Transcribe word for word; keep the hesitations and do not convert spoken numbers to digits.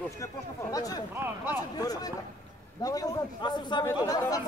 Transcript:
Аз съм сам.